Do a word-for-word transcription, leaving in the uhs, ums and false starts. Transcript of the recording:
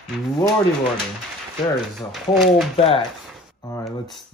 Lordy, lordy, there is a whole batch. All right, let's